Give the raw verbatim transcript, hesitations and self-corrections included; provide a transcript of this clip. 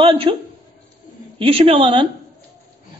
چھُ یہِ چھُ مےٚ وَنان۔